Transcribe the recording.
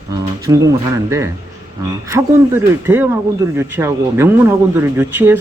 준공을 하는데 학원들을 대형 학원들을 유치하고 명문 학원들을 유치해서.